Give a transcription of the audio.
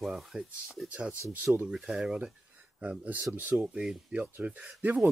Well, it's had some sort of repair on it, and some sort being the Optomiv. The other one